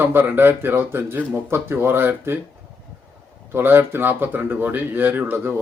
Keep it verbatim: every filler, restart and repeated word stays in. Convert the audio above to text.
September ரெண்டாயிரத்தி இருபத்தஞ்சி முப்பத்தி ஓராயிரத்தி தொள்ளாயிரத்தி நாற்பத்தி ரெண்டு கோடி ஏறியுள்ளது.